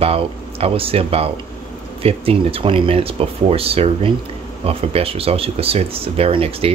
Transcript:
I would say about 15 to 20 minutes before serving. For best results, you could serve this the very next day.